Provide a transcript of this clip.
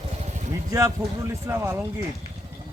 Mirza Fakhrul Islam Alamgir.